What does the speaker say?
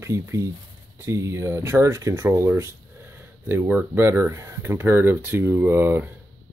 MPPT charge controllers, they work better comparative to